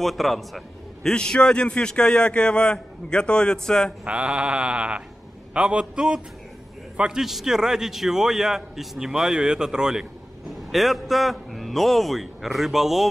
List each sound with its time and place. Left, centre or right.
0.0 s a man's voice: centre
1.0 s a man's voice: centre
4.0 s sheep: centre
5.5 s a man's voice: centre
10.5 s a man's voice: centre